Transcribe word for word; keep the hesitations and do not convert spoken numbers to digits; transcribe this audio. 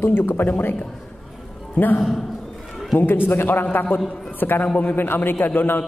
Petunjuk kepada mereka. Nah, mungkin sebagian orang takut sekarang pemimpin Amerika Donald.